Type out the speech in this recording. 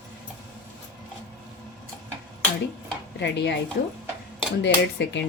ನೋಡಿ, ರೆಡಿ ಆಯಿತು. ಒಂದೆರಡು ಸೆಕೆಂಡ್.